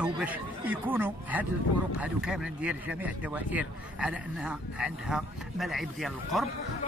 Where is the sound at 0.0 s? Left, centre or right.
Centre.